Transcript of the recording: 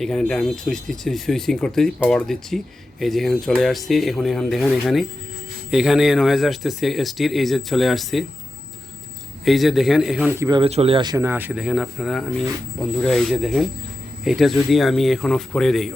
এখানে আমি সুইচ দিচ্ছি, সুইচিং করতেছি, পাওয়ার দিচ্ছি, এই যে এখানে চলে আসছে। এখন দেখেন এখানে এখানে নয়েজ আসতেছে এসটির, এই যে চলে আসছে। এই যে দেখেন এখন কিভাবে চলে আসে না আসে দেখেন আপনারা। আমি বন্ধুরা এই যে দেখেন, এটা যদি আমি এখন অফ করে দিই,